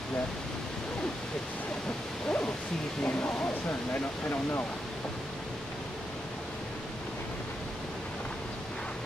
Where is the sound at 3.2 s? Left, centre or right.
Left.